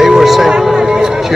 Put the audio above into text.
They were saying.